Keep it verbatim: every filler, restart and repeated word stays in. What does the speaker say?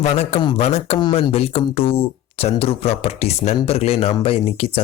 வணக்கம் வணக்கம் and welcome to Chandru Properties. நண்பர்களே, நாம் இன்னைக்கு.